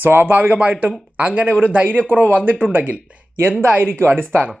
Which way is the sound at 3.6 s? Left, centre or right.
Right.